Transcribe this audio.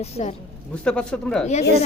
Sir. বুঝতে পারছো তোমরা?